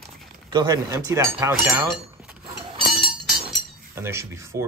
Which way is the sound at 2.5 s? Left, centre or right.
Right.